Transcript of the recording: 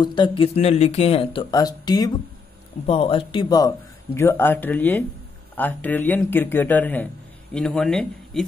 पुस्तक किसने लिखे हैं? तो स्टीव वॉ जो ऑस्ट्रेलियन क्रिकेटर हैं, इन्होंने इस।